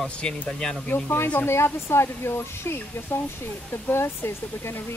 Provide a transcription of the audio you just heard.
Sia in italiano che in You'll find on inglese. The other side of your sheet, your song sheet, the verses that we're going to read.